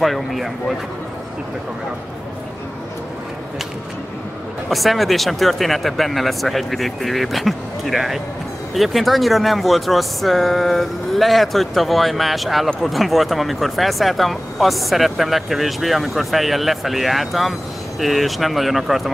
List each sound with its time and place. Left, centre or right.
0.0 s speech: centre
4.6 s speech: centre